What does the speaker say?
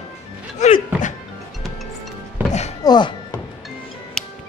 Oh.